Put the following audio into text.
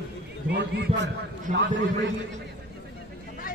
Goalkeeper साथ देनी पड़ेगी।